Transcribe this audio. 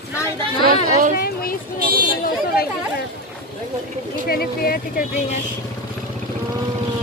From all. Time we used to also like this. If any prayer teacher bring us.